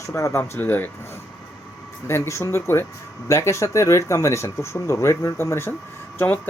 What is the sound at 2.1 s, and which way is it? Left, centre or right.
Speech, left.